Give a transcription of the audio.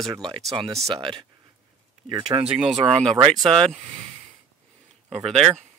Hazard lights on this side. Your turn signals are on the right side over there.